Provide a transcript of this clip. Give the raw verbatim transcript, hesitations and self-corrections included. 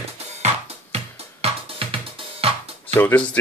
So this is the